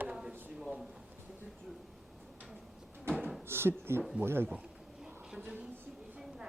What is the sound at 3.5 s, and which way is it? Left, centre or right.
Speech, right.